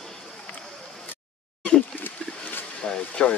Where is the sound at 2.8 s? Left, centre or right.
Left.